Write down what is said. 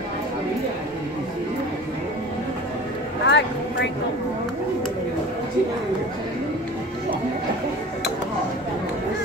I like Frankel.